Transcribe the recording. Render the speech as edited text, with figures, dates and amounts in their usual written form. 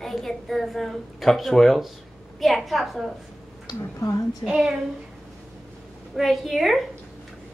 I get those Cup swales? Yeah, cup swales. Or ponds. And right here.